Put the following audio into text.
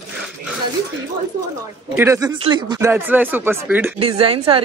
Does he sleep also or not? He doesn't sleep. That's why super speed. Design.